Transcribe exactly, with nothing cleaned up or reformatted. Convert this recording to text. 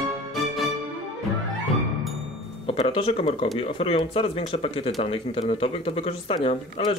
Operatorzy komórkowi oferują coraz większe pakiety danych internetowych do wykorzystania, ale